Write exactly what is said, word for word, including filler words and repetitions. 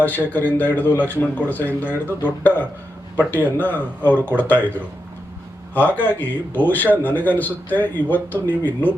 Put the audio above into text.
ರಾಜಶೇಖರಿಂದ ಹಿಡಿದು ಲಕ್ಷ್ಮಣ್ ಕೊಡಸೆಯಿಂದ ಹಿಡಿದು ದೊಡ್ಡ ಪಟ್ಟಿಯನ್ನು ಅವರು ಕೊಡ್ತಾ ಇದ್ರು. ಹಾಗಾಗಿ ಬಹುಶಃ ನನಗನ್ಸುತ್ತೆ, ಇವತ್ತು ನೀವು ಇನ್ನೂ.